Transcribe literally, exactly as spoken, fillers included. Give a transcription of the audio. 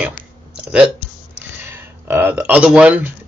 That's it. Uh, the other one.